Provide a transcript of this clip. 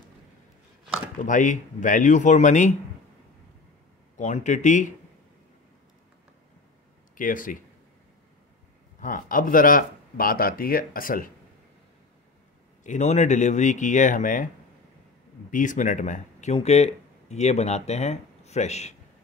तो भाई value for money, quantity KFC। हाँ, अब ज़रा बात आती है असल। इन्होंने डिलीवरी की है हमें 20 मिनट में, क्योंकि ये बनाते हैं फ्रेश।